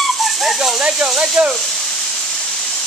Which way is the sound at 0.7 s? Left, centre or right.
Centre.